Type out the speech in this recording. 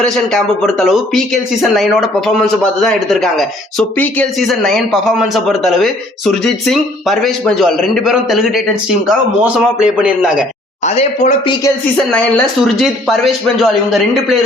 Camp பொறுத்தளவு PKL season 9ஓட performance பார்த்து தான் எடுத்திருக்காங்க. So PKL season 9 பர்ஃபார்மன்ஸை பொறுத்தளவு சுர்ஜித் சிங், பர்வேஷ் பஞ்வால் ரெண்டு பேரும் தெலுங்கு டைட்டன்ஸ் டீமுக்காக மோசமா ப்ளே பண்ணியிருந்தாங்க. அதே போல பிகேஎல் சீசன் 9ல சுர்ஜித், பர்வேஷ் பஞ்வால் இவங்க ரெண்டு பிளேயர்.